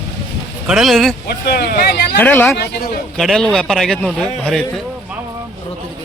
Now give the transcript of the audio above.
ಕಡೆಯಲ್ಲ ರೀ? ಕಡೆಯಲ್ಲ, ಕಡೆಯಲ್ಲ ವ್ಯಾಪಾರ ಆಗೈತೆ ನೋಡ್ರಿ, ಭಾರಿ ಐತಿ.